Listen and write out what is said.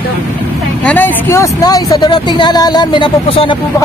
Nanay, excuse na, sa darating na halalan, may napupusuan na po ba?